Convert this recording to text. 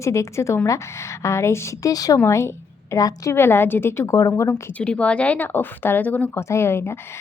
দেখছো তোমরা। আর এই শীতের সময় রাত্রিবেলা যদি একটু গরম গরম খিচুড়ি পাওয়া যায় না, ওফ, তাহলে তো কোনো কথাই হয় না।